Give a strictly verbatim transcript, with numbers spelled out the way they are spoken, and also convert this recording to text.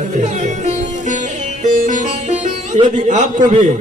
यदि आपको भी।